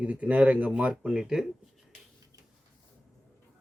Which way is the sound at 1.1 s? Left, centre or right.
Centre.